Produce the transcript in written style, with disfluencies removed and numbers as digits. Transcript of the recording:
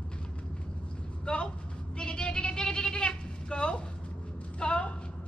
Go. Dig it, dig it, dig it, dig it, dig it, dig it. Go. Go.